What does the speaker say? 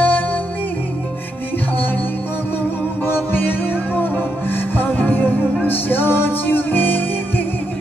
你，你害我无我变我，放着烧酒一滴。